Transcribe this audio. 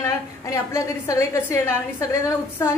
आणि आपल्या घरी सगळे कसे येणार आणि सगळेजण उत्साहाने.